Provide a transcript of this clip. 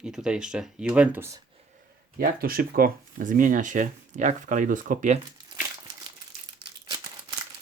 I tutaj jeszcze Juventus. Jak to szybko zmienia się, jak w kalejdoskopie.